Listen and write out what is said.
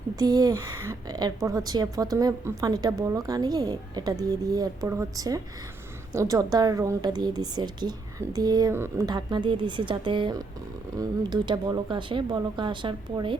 দিয়ে এরপর হচ্ছে প্রথমে পানিটা বলক আনিয়ে এটা দিয়ে দিয়ে এরপর হচ্ছে জর্দার রংটা দিয়ে দিছি আর কি। দিয়ে ঢাকনা দিয়ে দিছি যাতে দুইটা বলক আসে। বলক আসার পরে।